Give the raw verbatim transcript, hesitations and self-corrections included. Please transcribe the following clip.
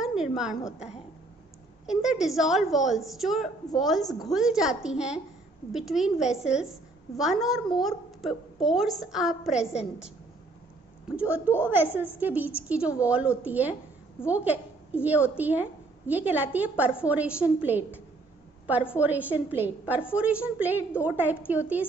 निर्माण होता है। In the dissolve walls, जो वॉल्स घुल जाती हैं between vessels, one or more pores are present. जो दो वेसल्स के बीच की जो वॉल होती है वो क्या ये होती है, ये कहलाती है perforation plate. Perforation plate perforation plate दो टाइप की होती है।